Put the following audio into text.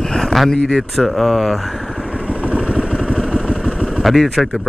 I need to check the